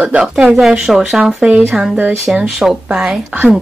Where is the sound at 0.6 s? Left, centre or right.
Centre.